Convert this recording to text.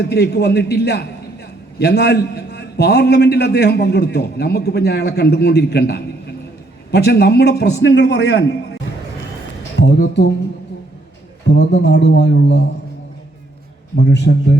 ത്തിലേക്ക് വന്നിട്ടില്ല. എന്നാൽ പാർലമെന്റിൽ അദ്ദേഹം പങ്കെടുത്തോ? നമുക്കിപ്പോൾ ഞാൻ അയാളെ കണ്ടുകൊണ്ടിരിക്കണ്ട. പക്ഷെ നമ്മുടെ പ്രശ്നങ്ങൾ പറയാൻ പൗരത്വം പിറന്ന നാടുമായുള്ള മനുഷ്യന്റെ.